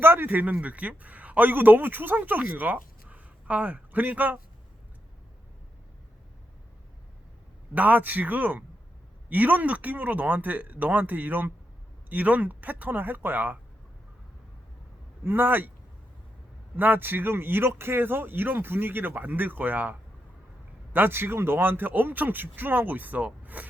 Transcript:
전달이 되는 느낌? 아, 이거 너무 추상적인가? 아, 그러니까 나 지금 이런 느낌으로 너한테 이런 패턴을 할 거야. 나 지금 이렇게 해서 이런 분위기를 만들 거야. 나 지금 너한테 엄청 집중하고 있어.